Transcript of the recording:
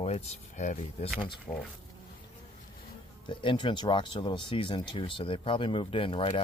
Oh, it's heavy. This one's full. The entrance rocks are a little seasoned too, so they probably moved in right